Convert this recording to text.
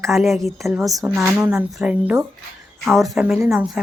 ಖಾಲಿ ಆಗಿತ್ತಲ್ವ, ಸೊ ನಾನು ನನ್ನ ಫ್ರೆಂಡು, ಅವ್ರ ಫ್ಯಾಮಿಲಿ, ನಮ್ಮ ಫ್ಯಾಮಿಲಿ.